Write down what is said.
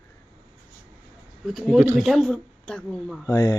Moi tu bitam thakbo ma. Hoi.